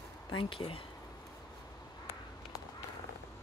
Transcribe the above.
Thank you.